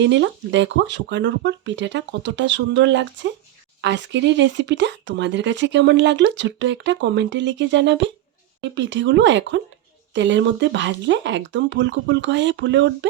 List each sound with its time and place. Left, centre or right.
0.0 s speech: right